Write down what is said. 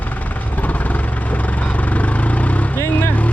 เก่งนะ